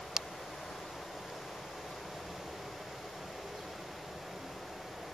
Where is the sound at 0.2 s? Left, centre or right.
Centre.